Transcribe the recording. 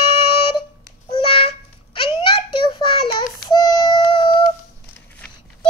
La, and not to follow Sue.